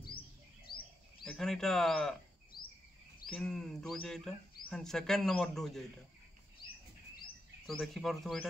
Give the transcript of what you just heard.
ଏଖେନ୍ ଇଟା କେନ୍ ଡୋଜ୍ ଏଇଟା? ଏଖେନ୍ second number dose ଏଇଟା। ତ ଦେଖିପାରୁଥିବ, ଏଇଟା।